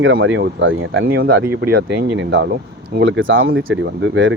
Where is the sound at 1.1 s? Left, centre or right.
Right.